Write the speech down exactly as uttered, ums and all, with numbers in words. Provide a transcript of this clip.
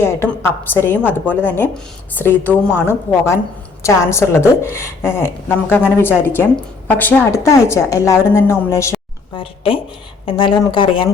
തീർച്ചയായിട്ടും അപ്സരയും അതുപോലെ തന്നെ ശ്രീതുവുമാണ് പോകാൻ ചാൻസ് ഉള്ളത്. നമുക്കങ്ങനെ വിചാരിക്കാം. പക്ഷേ അടുത്ത ആഴ്ച എല്ലാവരും തന്നെ നോമിനേഷൻ വരട്ടെ, എന്നാലേ നമുക്കറിയാൻ.